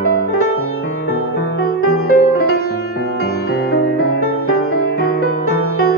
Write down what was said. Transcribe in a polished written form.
(no speech)